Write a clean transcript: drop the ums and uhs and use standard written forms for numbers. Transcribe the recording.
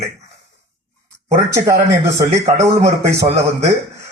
புரட்சிக்காரன் என்று சொல்லி கடவுள் மறுப்பை சொல்ல வந்து